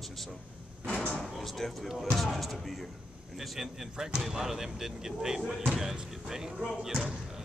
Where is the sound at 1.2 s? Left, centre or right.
Centre.